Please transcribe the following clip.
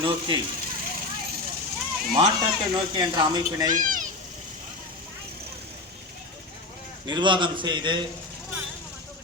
நோக்கி, மாற்றத்தை நோக்கி என்ற அமைப்பினை நிர்வாகம் செய்து.